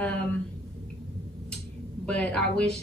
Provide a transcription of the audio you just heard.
But I wish